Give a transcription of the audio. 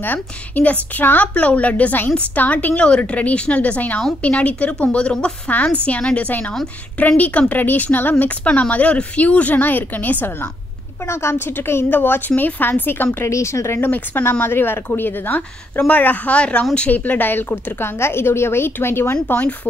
இந்த ஸ்ட்ராப்பில் உள்ள டிசைன் ஸ்டார்டிங்கில் ஒரு ட்ரெடிஷ்னல் டிசைனாகவும் பின்னாடி திருப்பும்போது ரொம்ப ஃபேன்சியான டிசைனாகவும் ட்ரெண்டி கம் ட்ரெடிஷ்னலாக மிக்ஸ் பண்ண மாதிரி ஒரு ஃபியூஷனாக இருக்குன்னே சொல்லலாம். இப்போ நான் காமிச்சிட்டு இருக்க இந்த வாட்சுமே fancy come traditional ரெண்டும் மிக்ஸ் பண்ண மாதிரி வரக்கூடியது தான். ரொம்ப அழகாக ரவுண்ட் ஷேப்பில் டயல் கொடுத்துருக்காங்க. இதோடைய வெயிட் 21.4.